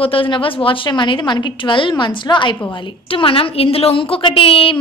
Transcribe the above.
4000 hours watch time అనేది మనకి 12 మంత్స్లో అయిపోవాలి. నెక్స్ట్ మనం ఇందులో ఇంకొకటి